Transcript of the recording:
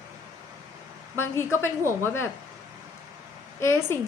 บางทีก็เป็นห่วงว่าแบบ เอ๊ะสิ่ง